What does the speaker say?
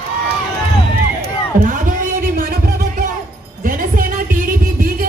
రాబోయేది మన ప్రభుత్వం, జనసేన, టీడీపీ, బీజేపీ.